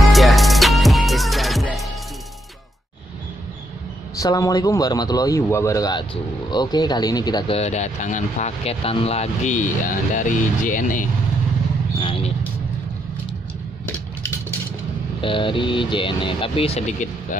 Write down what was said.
Yeah, it's that. Assalamualaikum warahmatullahi wabarakatuh. Oke, kali ini kita kedatangan paketan lagi ya, dari JNE. Nah, ini dari JNE, tapi sedikit.